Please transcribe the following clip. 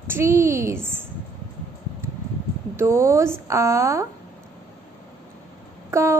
Trees. Those are cows.